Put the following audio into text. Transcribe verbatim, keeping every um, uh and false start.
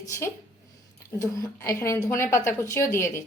দিচ্ছি। এখানে ধনে পাতা কুচিও দিয়ে দিচ্ছি।